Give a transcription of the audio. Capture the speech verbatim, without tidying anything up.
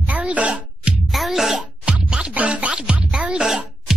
Back, back, back, back, back.